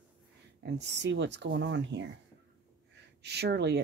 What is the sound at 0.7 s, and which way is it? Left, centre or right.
Speech, right.